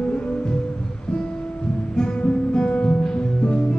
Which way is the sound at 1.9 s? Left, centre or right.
Left.